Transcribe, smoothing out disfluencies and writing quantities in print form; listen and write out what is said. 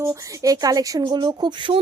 এই কালেকশনগুলো খুব সুন্দর।